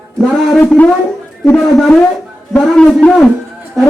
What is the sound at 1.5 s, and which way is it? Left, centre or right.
A man's voice, centre.